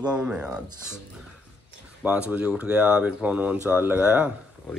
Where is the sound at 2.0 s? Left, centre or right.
Centre.